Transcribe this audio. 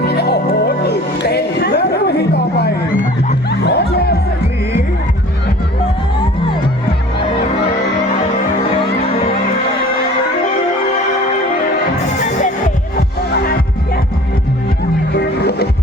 โอ้โหตื่นเต้น และในเวทีต่อไป ขอเชิญเศรษฐี ท่านเศรษฐีของคุณนะคะ